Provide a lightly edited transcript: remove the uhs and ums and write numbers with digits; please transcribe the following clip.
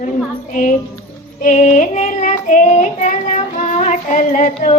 ఉంటే తేనెల తేటల మాటలతో.